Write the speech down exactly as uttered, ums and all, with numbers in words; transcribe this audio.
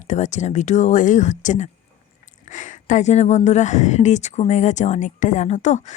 পারছি না, ভিডিও এই হচ্ছে না। তাই জন্য বন্ধুরা রিচ কমে গেছে অনেকটা, জানো তো।